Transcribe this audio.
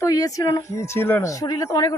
তো ইয়ে ছিল না। কি ছিল না? শরীরে তো অনেক।